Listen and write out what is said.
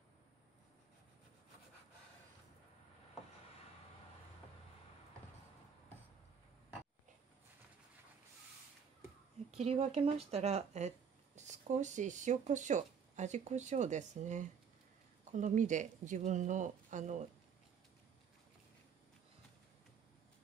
切り分けましたら、少し塩コショウ、味コショウですね。好みで自分の。